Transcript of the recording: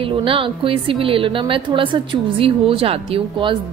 लो ना, कोई सी भी ले लो ना, मैं थोड़ा सा चूजी हो जाती हूँ, कॉज।